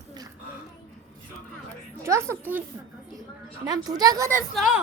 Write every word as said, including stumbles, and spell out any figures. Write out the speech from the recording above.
좋았어, 부, 난 부자가 됐어.